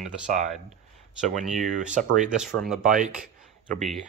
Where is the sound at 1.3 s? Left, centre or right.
Centre.